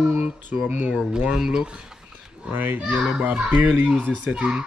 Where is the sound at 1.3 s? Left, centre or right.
Centre.